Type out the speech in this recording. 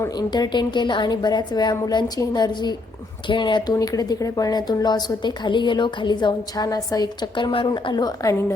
Entertain केलं आणि बऱ्याच वेळा मुलांची एनर्जी खेळण्यातून, इकडे तिकडे पळण्यातून लॉस होते. खाली गेलो, खाली जाऊन छान असं एक चक्कर मारून आलो आणि.